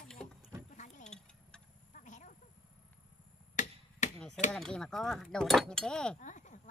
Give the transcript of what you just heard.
Ngày xưa làm gì mà có đồ đạc như thế.